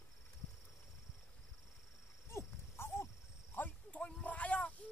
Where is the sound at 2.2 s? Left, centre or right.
Left.